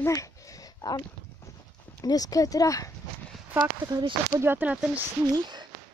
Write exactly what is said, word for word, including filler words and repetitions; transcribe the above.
A dneska je teda fakt, takhle když se podíváte na ten sníh.